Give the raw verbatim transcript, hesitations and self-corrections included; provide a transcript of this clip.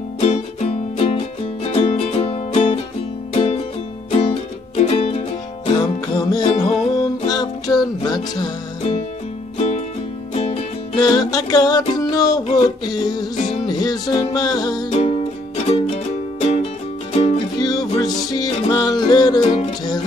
I'm coming home, I've done my time. Now I got to know what is and isn't mine. If you've received my letter, tell